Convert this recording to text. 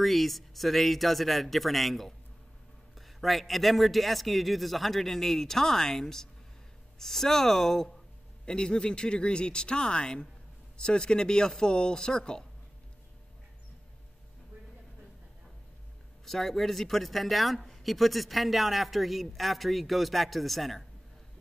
Degrees so that he does it at a different angle. Right? And then we're asking you to do this 180 times. So, and he's moving 2 degrees each time, so it's going to be a full circle. Sorry, where does he put his pen down? He puts his pen down after he goes back to the center.